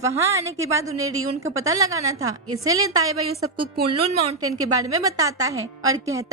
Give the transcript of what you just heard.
वहाँ आने के बाद उन्हें रियून का पता लगाना था, इसीलिए ताई बायू सबको कुनलुन माउंटेन के बारे में बताता है और कहता